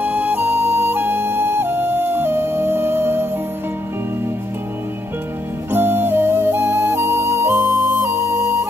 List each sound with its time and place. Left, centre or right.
0.0 s music: right
5.7 s music: right